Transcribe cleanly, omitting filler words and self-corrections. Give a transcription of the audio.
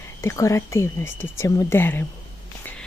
Декоративності цьому дереву.